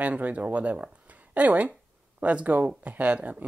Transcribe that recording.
Android or whatever. Anyway, let's go ahead and